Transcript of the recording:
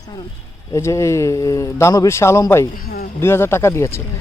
এই যে এই দানবীর শাহ আলম ভাই 2000 টাকা দিয়েছে।